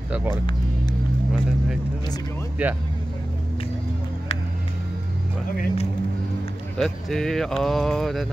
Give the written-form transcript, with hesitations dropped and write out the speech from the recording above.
Där var det. Is it going? Yeah. Okay. 30 av den.